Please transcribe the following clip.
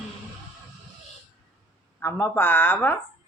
അമ്മ പാവം.